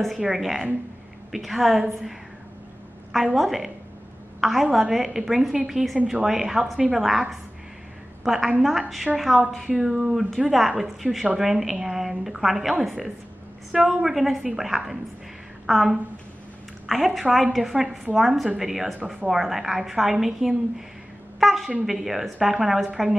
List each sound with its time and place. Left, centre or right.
0.2 s a woman's voice: centre
3.3 s a woman's voice: centre